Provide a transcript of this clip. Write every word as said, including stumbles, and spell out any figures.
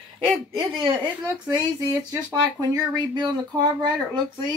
It, it, it looks easy. It's just like when you're rebuilding the carburetor, it looks easy.